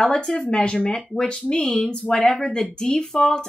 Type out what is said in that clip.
Relative measurement, which means whatever the default